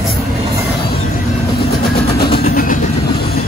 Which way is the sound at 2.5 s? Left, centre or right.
Left.